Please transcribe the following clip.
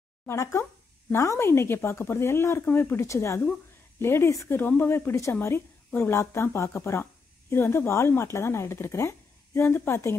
வணக்கம். நாம் இன்றைக்கி பார்க்க போகிறது எல்லாருக்குமே பிடிச்சது, அதுவும் லேடிஸ்க்கு ரொம்பவே பிடிச்ச மாதிரி ஒரு விளாக் தான் பார்க்க போகிறோம். இது வந்து வால்மார்ட்டில் தான் நான் எடுத்திருக்கிறேன். இது வந்து பார்த்தீங்கன்னா.